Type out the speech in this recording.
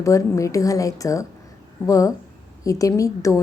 मीठ घालायचं व इथे मी 2.